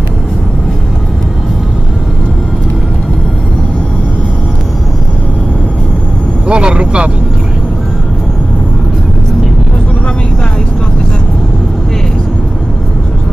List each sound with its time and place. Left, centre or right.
6.4 s vehicle: right